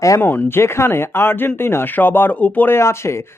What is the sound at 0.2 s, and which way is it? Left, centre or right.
Speech, left.